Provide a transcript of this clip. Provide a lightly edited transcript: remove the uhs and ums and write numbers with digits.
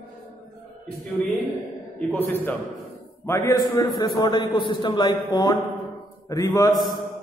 Estuarine ecosystem. My dear student, freshwater ecosystem like pond, rivers,